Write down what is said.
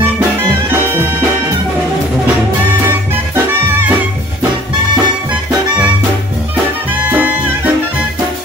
(no speech)